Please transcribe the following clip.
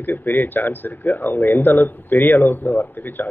பெரிய சான்ஸ் இருக்குது. அவங்க எந்த அளவுக்கு பெரிய அளவுக்கு வரத்துக்கு சான்ஸ்.